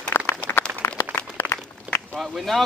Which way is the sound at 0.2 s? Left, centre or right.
Left.